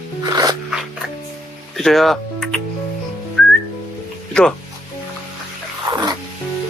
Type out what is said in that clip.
피터야. 피터.